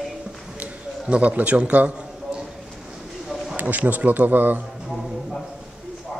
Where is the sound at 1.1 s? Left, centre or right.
Right.